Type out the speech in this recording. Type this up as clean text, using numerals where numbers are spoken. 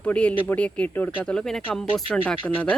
എല്ലുപൊടിയൊക്കെ ഇട്ട് കൊടുക്കാത്തുള്ളൂ. പിന്നെ കമ്പോസ്റ്റ് ഉണ്ടാക്കുന്നത്.